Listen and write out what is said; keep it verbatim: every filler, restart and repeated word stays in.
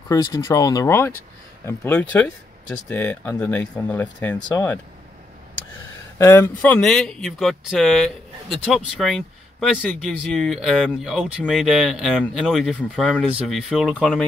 Cruise control on the right, and Bluetooth just there underneath on the left hand side. Um, from there, you've got uh, the top screen. Basically gives you um, your altimeter um, and all your different parameters of your fuel economy.